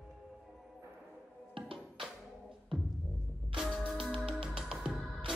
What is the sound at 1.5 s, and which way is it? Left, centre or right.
Music, right.